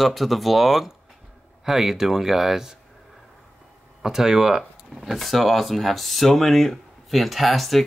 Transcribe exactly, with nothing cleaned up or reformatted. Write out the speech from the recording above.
Up to the vlog. How you doing, guys? I'll tell you what, it's so awesome to have so many fantastic